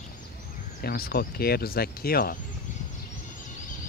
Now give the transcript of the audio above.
Tem uns coqueiros aqui, ó.